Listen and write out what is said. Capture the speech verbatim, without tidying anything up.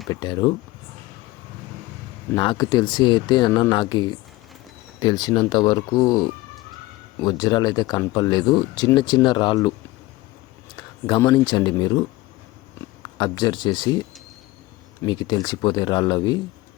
పెట్టారు. నాకు తెలిసి అయితే అన్న, నాకు తెలిసినంత వరకు వజ్రాలు అయితే కనపడలేదు. చిన్న చిన్న రాళ్ళు గమనించండి, మీరు అబ్జర్వ్ చేసి మీకు తెలిసిపోతే రాళ్ళు అవి.